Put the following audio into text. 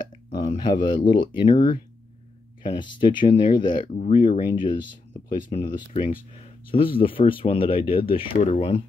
Have a little inner kind of stitch in there that rearranges the placement of the strings. So this is the first one that I did, this shorter one.